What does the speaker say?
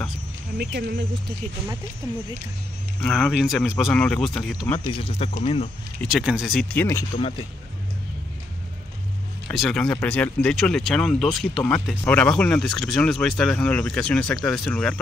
A mí que no me gusta el jitomate, está muy rica. Ah, fíjense, a mi esposa no le gusta el jitomate y se lo está comiendo. Y chéquense, sí tiene jitomate. Ahí se alcanza a apreciar. De hecho, le echaron 2 jitomates. Ahora, abajo en la descripción les voy a estar dejando la ubicación exacta de este lugar.